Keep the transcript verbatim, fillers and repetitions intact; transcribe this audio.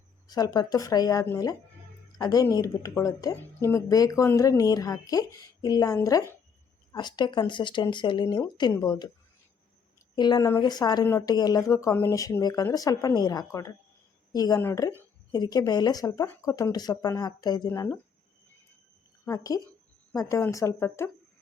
ಸ್ವಲ್ಪ ಹೊತ್ತು ಫ್ರೈ ಆದಮೇಲೆ ಅದೇ ನೀರು ಬಿಟ್ಕೊಳ್ಳುತ್ತೆ. ನಿಮಗೆ ಬೇಕು ಅಂದರೆ ನೀರು ಹಾಕಿ, ಇಲ್ಲ ಅಂದರೆ ಅಷ್ಟೇ ಕನ್ಸಿಸ್ಟೆನ್ಸಿಯಲ್ಲಿ ನೀವು ತಿನ್ಬೋದು. ಇಲ್ಲ ನಮಗೆ ಸಾರಿನೊಟ್ಟಿಗೆ ಎಲ್ಲದಕ್ಕೂ ಕಾಂಬಿನೇಷನ್ ಬೇಕಂದರೆ ಸ್ವಲ್ಪ ನೀರು ಹಾಕ್ಕೊಡ್ರಿ. ಈಗ ನೋಡಿರಿ, ಇದಕ್ಕೆ ಮೇಲೆ ಸ್ವಲ್ಪ ಕೊತ್ತಂಬರಿ ಸೊಪ್ಪನ್ನು ಹಾಕ್ತಾಯಿದ್ದೀನಿ ನಾನು. ಹಾಕಿ ಮತ್ತೆ ಒಂದು ಸ್ವಲ್ಪ ಹೊತ್ತು.